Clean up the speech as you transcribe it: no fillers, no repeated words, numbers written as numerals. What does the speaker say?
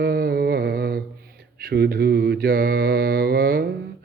শুধু যাওয়া।